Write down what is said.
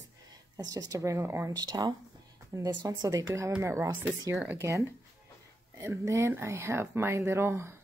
That's just a regular orange towel. And this one, so they do have them at Ross this year again. And then I have my little